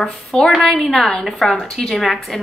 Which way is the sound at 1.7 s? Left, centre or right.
Centre.